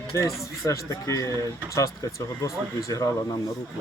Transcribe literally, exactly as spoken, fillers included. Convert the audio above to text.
Десь все ж таки частка цього досвіду зіграла нам на руку.